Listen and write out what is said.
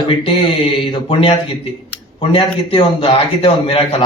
ಬಿಟ್ಟು ಇದು ಪುಣ್ಯಾತ್ಗಿತ್ತಿ. ಪುಣ್ಯಾತ್ಗಿತ್ತಿ ಒಂದು ಆಗಿದ್ದೆ ಒಂದು ಮಿರಾಕಲ್.